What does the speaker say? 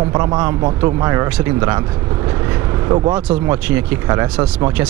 Comprar uma moto maior cilindrada. Eu gosto dessas motinhas aqui, cara. Essas motinhas.